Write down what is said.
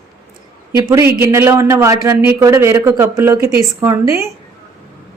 ఇప్పుడు ఈ గిన్నెలో ఉన్న వాటర్ అన్నీ కూడా వేరొక కప్పులోకి తీసుకోండి.